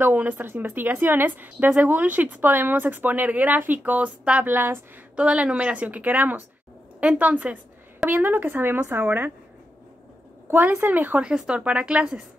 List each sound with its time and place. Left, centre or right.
0.0 s a woman's voice: right
4.5 s a woman's voice: right
5.1 s a woman's voice: centre
10.5 s a woman's voice: right
11.2 s speech: centre